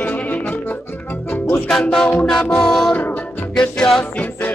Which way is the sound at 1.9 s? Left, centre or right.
Centre.